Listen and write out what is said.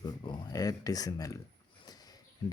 করব, এক ডেসিমেল।